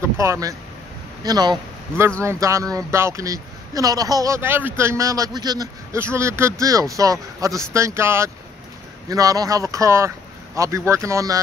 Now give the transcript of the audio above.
Apartment, you know, living room, dining room, balcony, you know, the whole, everything, man. Like, we getting, it's really a good deal. So I just thank God. You know, I don't have a car. I'll be working on that.